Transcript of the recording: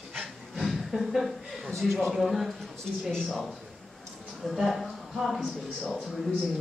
The Duboc Yolna is being sold. But that park is being sold, so we're losing.